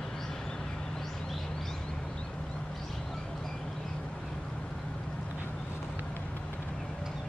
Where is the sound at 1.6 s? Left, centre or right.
Centre.